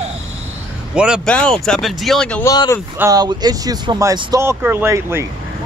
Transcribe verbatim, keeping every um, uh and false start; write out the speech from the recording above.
What about? I've been dealing a lot of uh, with issues from my stalker lately.